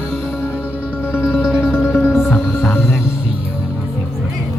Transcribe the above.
เสาสามแรงสี่ว่าซั่นเนาะ เสพสด